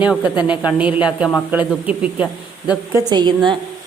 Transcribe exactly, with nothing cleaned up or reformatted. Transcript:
ഒക്കെ തന്നെ കണ്ണീരിലാക്കുക, മക്കളെ ദുഃഖിപ്പിക്കുക, ഇതൊക്കെ ചെയ്യുന്ന.